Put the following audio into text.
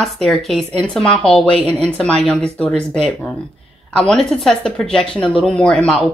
Staircase into my hallway and into my youngest daughter's bedroom. I wanted to test the projection a little more in my